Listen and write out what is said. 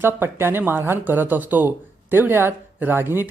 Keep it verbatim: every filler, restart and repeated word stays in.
पट्ट्याने मारहाण करत असतो. तेवढ्यात रागिनी.